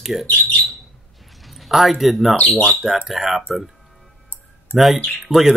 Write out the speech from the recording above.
I did not want that to happen. Now, look at